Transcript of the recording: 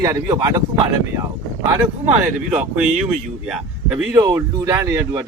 တပည့်တော်ဘာတစ်ခုမှလည်းမရဘူး။ဘာတစ်ခုမှလည်းတပည့်တော်ခွင့်ယူမယူဗျာ။တပည့်တော်လှူဒန်းနေတဲ့လူက။